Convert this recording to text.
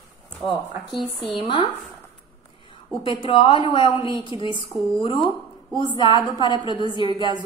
Ó, aqui em cima, o petróleo é um líquido escuro usado para produzir